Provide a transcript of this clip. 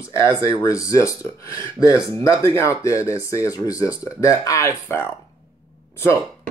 As a resistor. There's nothing out there that says resistor that I found. So.